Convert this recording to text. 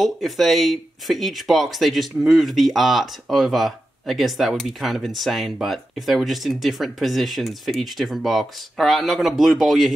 If they, for each box, they just moved the art over, I guess that would be kind of insane, but if they were just in different positions for each different box. All right, I'm not going to blue ball you.